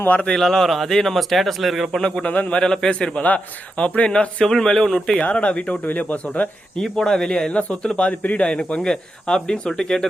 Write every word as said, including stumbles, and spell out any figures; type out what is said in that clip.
வார்த்தைகளெல்லாம் வரும். அதே நம்ம ஸ்டேட்டஸ்ல இருக்கிற பொண்ணை கூட்டம் தான் இந்த மாதிரி எல்லாம் பேசியிருப்பாளா அப்படின்னா செவில் மேலே ஒன்று விட்டு, யாரடா வீட்டை விட்டு வெளியே போக சொல்ற, நீ போடா வெளியே, இல்லைன்னா சொத்துல பாதி பிரிடா எனக்கு பங்கு அப்படின்னு சொல்லிட்டு கேட்டு.